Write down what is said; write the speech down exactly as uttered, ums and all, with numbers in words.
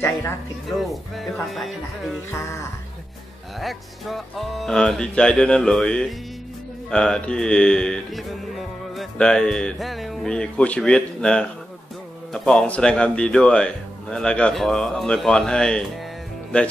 ใจรักถึงลูกด้วยความปรารถนาดีค่ะ ดีใจด้วยนะหลุย ที่ ได้ มีคู่ชีวิตนะ พ่อองแสดงความดีด้วยนะแล้วก็ขออำนวยพรให้ ได้